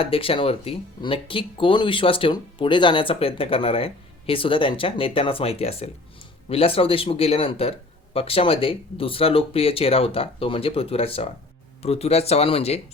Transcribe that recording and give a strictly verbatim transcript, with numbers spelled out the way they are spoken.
अध्यक्षांवरती नक्की कोण विश्वास ठेवून पुढे जाण्याचा प्रयत्न करणार आहे, हे सुद्धा त्यांच्या नेत्यांनाच माहिती असेल. विलासराव देशमुख गेल्यानंतर पक्षामध्ये दुसरा लोकप्रिय चेहरा होता, तो म्हणजे पृथ्वीराज चव्हाण. पृथ्वीराज चव्हाण म्हणजे.